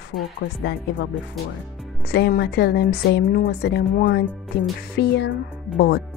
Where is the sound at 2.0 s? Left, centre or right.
Left.